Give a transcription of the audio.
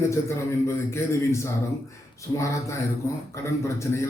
நட்சத்திரம் என்பது கேதுவின் சாரம், சுமாராக தான் இருக்கும். கடன் பிரச்சனைகள்.